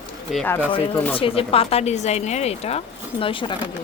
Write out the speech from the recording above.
তারপরে হচ্ছে যে পাতা ডিজাইনের, এটা 900 টাকা।